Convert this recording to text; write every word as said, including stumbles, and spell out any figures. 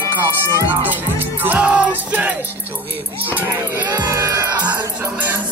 Cop saying it don't, but you put Oh shit! Shit, your head be.